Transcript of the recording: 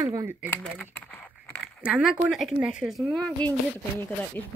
I'm going to Egg Daddy. Now, I'm not going to Egg Nexus. I'm not getting his opinion because it's